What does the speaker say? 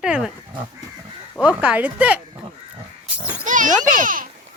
ഓ കഴുത്ത്. ലൂപ്പി.